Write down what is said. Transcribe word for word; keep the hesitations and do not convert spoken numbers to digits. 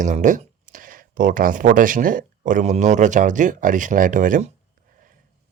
ചെയ്യുന്നുണ്ട്. അപ്പോൾ ട്രാൻസ്പോർട്ടേഷന് ഒരു മുന്നൂറ് രൂപ ചാർജ് അഡീഷണൽ ആയിട്ട് വരും.